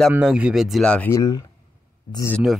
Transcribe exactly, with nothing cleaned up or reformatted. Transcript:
Dam nan rive pèdi lavi l diznèf.